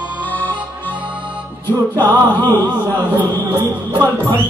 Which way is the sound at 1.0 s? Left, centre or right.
Centre.